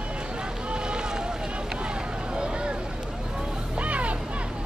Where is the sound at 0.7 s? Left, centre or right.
Right.